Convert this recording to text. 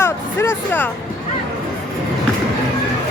Sıra sıra.